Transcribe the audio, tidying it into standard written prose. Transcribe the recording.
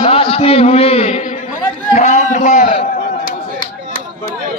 नाचते हुए ग्राउंड पर।